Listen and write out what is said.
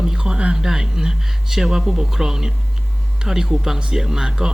มีข้ออ้างได้นะเชื่อว่าผู้ปกครองเนี่ย เท่าที่ครูฟังเสียงมาก็